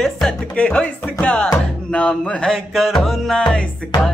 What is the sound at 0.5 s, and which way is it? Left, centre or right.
Music, left.